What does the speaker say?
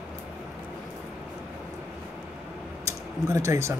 I'm going to tell you something.